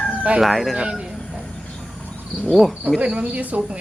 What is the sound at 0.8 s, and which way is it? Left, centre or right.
Speech, right.